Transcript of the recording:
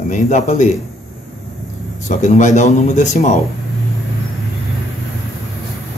Também dá para ler. Só que não vai dar o número decimal.